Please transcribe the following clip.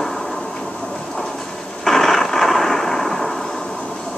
(no speech)